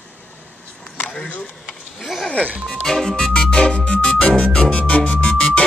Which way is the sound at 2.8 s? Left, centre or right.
Centre.